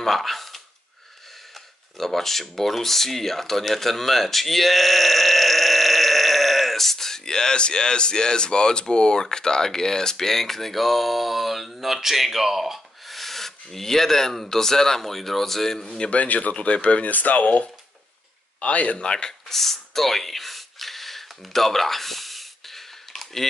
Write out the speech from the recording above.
Ma. Zobaczcie, Borussia, to nie ten mecz. Jest! Jest, jest, jest, Wolfsburg. Tak jest, piękny gol. Noczego. 1-0, moi drodzy. Nie będzie to tutaj pewnie stało, a jednak stoi. Dobra. I